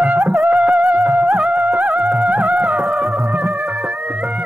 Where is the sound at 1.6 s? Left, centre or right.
Right.